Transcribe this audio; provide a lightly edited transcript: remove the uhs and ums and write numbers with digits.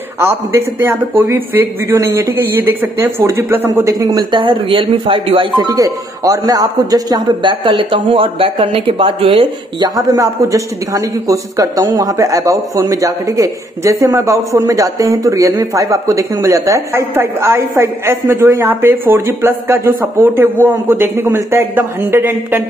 आप देख सकते हैं यहाँ पे कोई भी फेक वीडियो नहीं है, ठीक है। ये देख सकते हैं 4G plus हमको देखने को मिलता है, Realme 5 device है, ठीक है। और मैं आपको जस्ट यहाँ पे बैक कर लेता हूँ और बैक करने के बाद जो है यहाँ पे मैं आपको जस्ट दिखाने की कोशिश करता हूँ वहां पे अबाउट फोन में जाकर, ठीक है। जैसे मैं अबाउट फोन में जाते हैं तो Realme 5 आपको देखने को मिल जाता है। i5 i5s में जो है यहाँ पे 4G plus का जो सपोर्ट है वो हमको देखने को मिलता है एकदम 110।